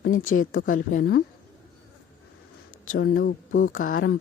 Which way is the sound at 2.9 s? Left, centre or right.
Left.